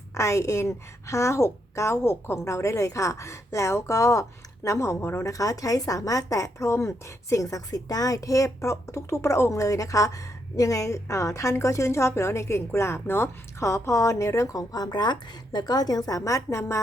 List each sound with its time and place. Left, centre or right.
0.1 s a woman's voice: left